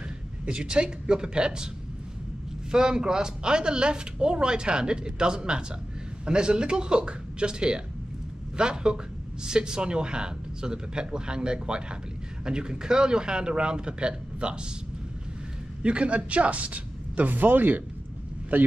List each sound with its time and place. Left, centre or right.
0.5 s speech: right
2.7 s speech: centre
15.8 s speech: right